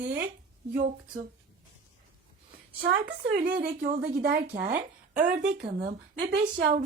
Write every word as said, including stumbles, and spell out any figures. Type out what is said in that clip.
Yoktu. Şarkı söyleyerek yolda giderken Ördek Hanım ve beş yavrusu.